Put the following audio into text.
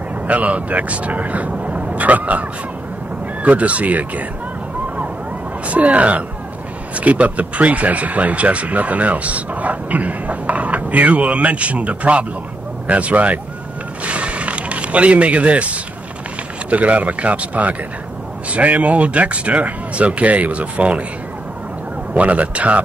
Hello, Dexter. Prof, good to see you again. Sit down. Let's keep up the pretense of playing chess if nothing else. You mentioned a problem. That's right. What do you make of this? Took it out of a cop's pocket. Same old Dexter. It's okay, he was a phony. One of the top